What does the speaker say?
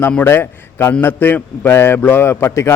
നമ്മുടെ കണ്ണത്ത് പട്ടിക്കാട്.